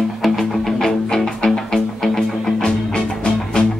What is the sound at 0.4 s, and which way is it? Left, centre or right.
Music, centre.